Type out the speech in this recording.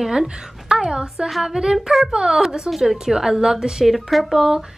And I also have it in purple. This one's really cute. I love the shade of purple.